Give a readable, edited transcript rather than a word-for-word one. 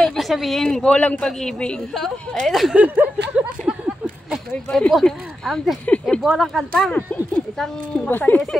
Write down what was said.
Ibig sabihin, bolang pag-ibig. E, bolang kanta. Itang masalese.